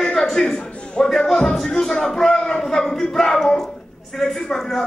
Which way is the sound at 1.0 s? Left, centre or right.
Centre.